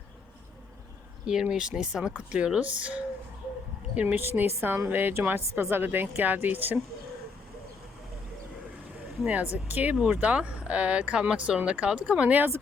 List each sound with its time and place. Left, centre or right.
1.3 s a woman's voice: centre; by 6.7 s right
9.2 s speech: centre